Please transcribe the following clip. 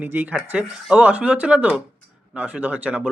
নিজেই খাচ্ছে। ও অসুবিধা হচ্ছে না তো? না, অসুবিধা হচ্ছে না।